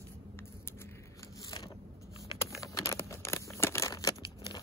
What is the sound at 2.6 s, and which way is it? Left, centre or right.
Crumpling, centre.